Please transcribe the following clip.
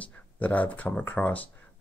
that I've come across.